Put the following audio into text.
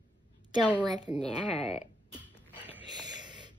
Don't listen to her.